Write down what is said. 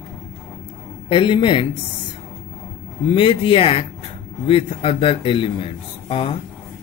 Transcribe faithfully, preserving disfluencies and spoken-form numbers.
Elements may react with other elements or